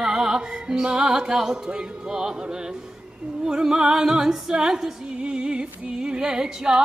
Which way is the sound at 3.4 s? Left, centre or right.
Centre.